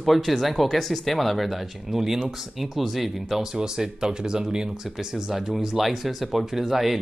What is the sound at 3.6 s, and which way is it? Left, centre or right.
Speech, right.